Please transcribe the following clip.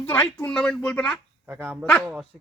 নাই, টুর্নামেন্ট বলবে না। কাকা আমরা তো।